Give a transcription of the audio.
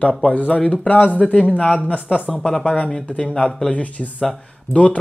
Após exaurido o prazo determinado na citação para pagamento determinado pela Justiça do